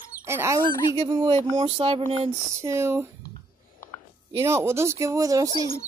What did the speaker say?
And I will be giving away more Cybernids too. You know what, we'll just give away the rest of these.